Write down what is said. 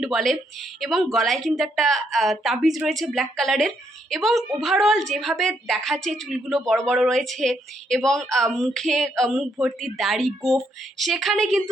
বলে। এবং গলায় কিন্তু একটা তাবিজ রয়েছে ব্ল্যাক কালারের। এবং ওভারঅল যেভাবে দেখাচ্ছে, চুলগুলো বড় বড় রয়েছে এবং মুখে মুখ ভর্তি দাড়ি গোঁফ, সেখানে কিন্তু।